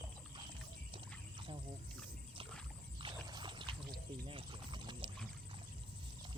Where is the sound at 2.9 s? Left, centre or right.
Right.